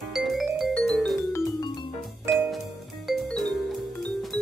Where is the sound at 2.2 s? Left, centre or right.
Centre.